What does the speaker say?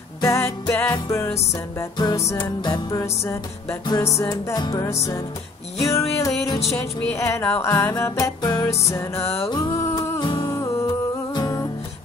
Bad, bad person, bad person, bad person, bad person, bad person. You really do change me and now I'm a bad person. Oh.